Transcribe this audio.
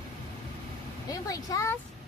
Are you gonna play chess?